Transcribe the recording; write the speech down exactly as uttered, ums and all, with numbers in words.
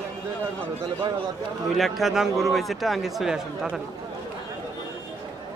দুই লাখ টাকা দাম গরু বেচেটা, আগে চলে আসুন তাড়াতাড়ি।